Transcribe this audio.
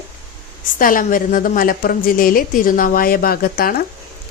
സ്ഥലം വരുന്നത് മലപ്പുറം ജില്ലയിലെ തിരുനാവായ ഭാഗത്താണ്.